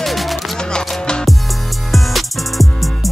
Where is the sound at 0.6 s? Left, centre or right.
Left.